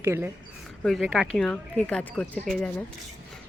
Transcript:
গেলে ওই যে কাকিমা কি কাজ করছে কে জানে।